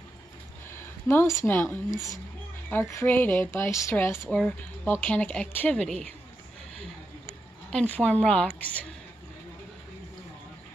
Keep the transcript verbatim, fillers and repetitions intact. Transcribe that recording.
Most mountains are created by stress or volcanic activity and form rocks.